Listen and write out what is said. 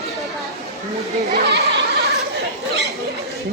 সমুদ্র।